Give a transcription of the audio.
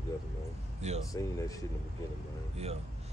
Together, man. Yeah. Seen that shit in the beginning, man. Yeah.